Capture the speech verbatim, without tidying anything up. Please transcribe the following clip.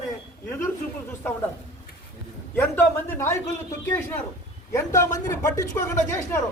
ఎదురు చూపులు చూస్తూ ఉండారు. ఎంతో మంది నాయకులను తొక్కేసినారు, ఎంతో మందిని పట్టించుకోకుండా చేసినారు.